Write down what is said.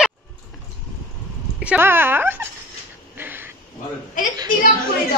এটা তিলক করে।